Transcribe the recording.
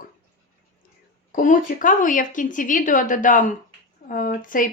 Кому цікаво, я в кінці відео додам цей.